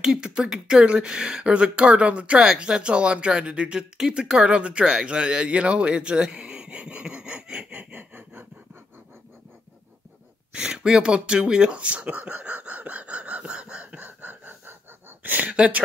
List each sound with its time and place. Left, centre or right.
0.0 s speech: centre
10.5 s speech: centre